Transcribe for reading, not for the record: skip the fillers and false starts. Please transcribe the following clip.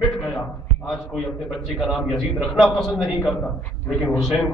मिट गया। आज कोई अपने बच्चे का नाम यजीद रखना पसंद नहीं करता, लेकिन हुसैन।